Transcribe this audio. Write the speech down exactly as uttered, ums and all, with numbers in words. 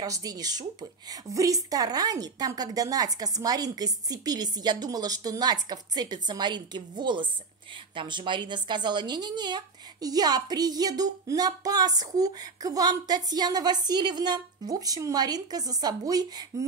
Рождения Шупы, в ресторане, там, когда Надька с Маринкой сцепились, я думала, что Надька вцепится Маринке в волосы. Там же Марина сказала: не-не-не, я приеду на Пасху к вам, Татьяна Васильевна. В общем, Маринка за собой